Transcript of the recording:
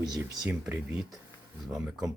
Друзі, всім привіт! З вами компанія.